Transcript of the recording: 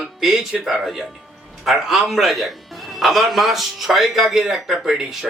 পেয়েছে তারা জানে, আর আমরা জানি। আমার মাস 6 আগের একটা প্রেডিকশন।